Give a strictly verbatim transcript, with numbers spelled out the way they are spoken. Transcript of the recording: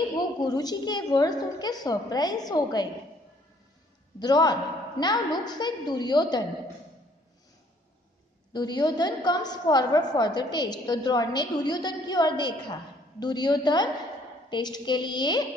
वो गुरुजी के वर्ड सुन के सरप्राइज हो गए। Drona now looks at Duryodhan. Duryodhan comes forward for the test. तो द्रोण ने दुर्योधन की ओर देखा। दुर्योधन टेस्ट के लिए।